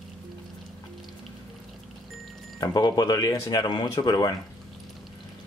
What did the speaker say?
Tampoco puedo enseñaros mucho, pero bueno.